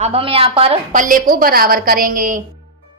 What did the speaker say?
अब हम यहाँ पर पल्ले को बराबर करेंगे।